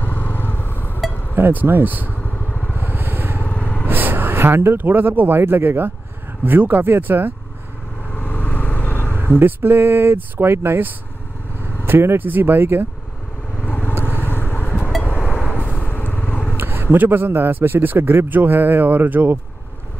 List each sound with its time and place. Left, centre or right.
0.0 s vehicle: left
1.3 s a man's voice: right
2.2 s vehicle: left
2.8 s vehicle: right
3.4 s vehicle: left
3.8 s a man's voice: right
8.1 s vehicle: left
9.1 s a man's voice: right
13.7 s vehicle: left
14.0 s vehicle: left
16.5 s a man's voice: right